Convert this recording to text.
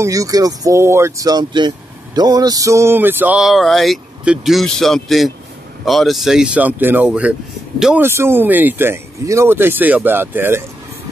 You can afford something. Don't assume it's all right to do something or to say something over here. Don't assume anything. You know what they say about that.